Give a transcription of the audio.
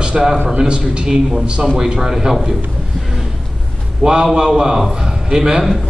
Staff, our ministry team will in some way try to help you. Wow, wow, wow. Amen.